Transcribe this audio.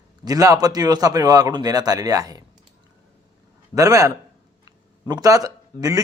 जिल्हा आपत्ती व्यवस्थापन विभागाकडून देण्यात आलेली आहे. दरम्यान नुकताच दिल्ली.